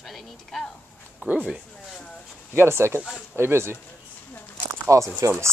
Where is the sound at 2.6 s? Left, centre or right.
Right.